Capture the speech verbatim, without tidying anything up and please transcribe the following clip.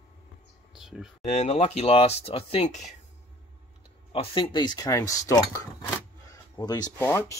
Two. And the lucky last, I think, I think these came stock, or these pipes.